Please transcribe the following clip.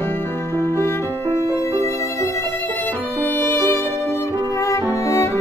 (no speech)